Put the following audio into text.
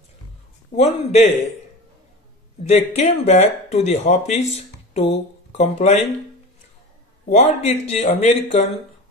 One day they came back to the office to complain. What did the American